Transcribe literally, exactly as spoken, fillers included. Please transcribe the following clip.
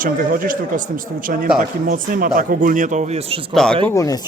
Czym wychodzisz, tylko z tym stłuczeniem Tak. takim mocnym, a tak ogólnie to jest wszystko okej? Tak, ogólnie jest.